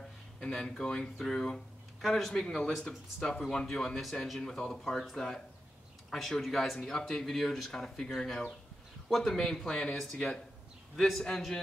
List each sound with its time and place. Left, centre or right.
0.4 s speech: centre
2.4 s speech: centre